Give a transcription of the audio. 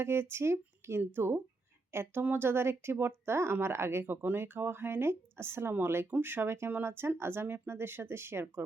খেয়েছি, কিন্তু এত মজাদার একটি ভর্তা আমার আগে কখনোই খাওয়া হয়নি। আসসালামু আলাইকুম, সবাই কেমন আছেন? আজ আমি আপনাদের সাথে শেয়ার করব।